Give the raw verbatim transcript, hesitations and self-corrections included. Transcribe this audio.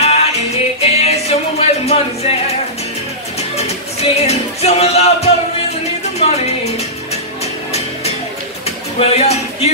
I, yeah, show me where the money's at. Saying, show me love, but I really need the money. Well, yeah, you.